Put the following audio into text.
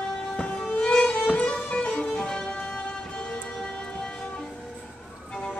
(no speech)